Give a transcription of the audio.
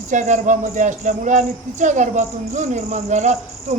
तिच्या गर्भामध्ये असल्यामुळे आणि तिच्या गर्भातून जो निर्माण झाला तो.